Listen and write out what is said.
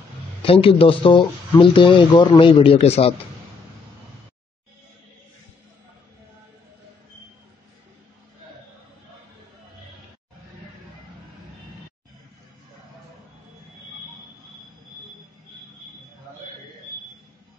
Thank you दोस्तों, मिलते हैं एक और नई वीडियो के साथ।